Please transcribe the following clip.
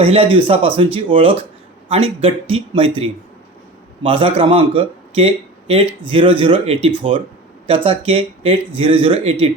पहिल्या दिवसापासूनची ओळख आणि गट्टी मैत्री. माझा क्रमांक K80084, त्याचा K80082.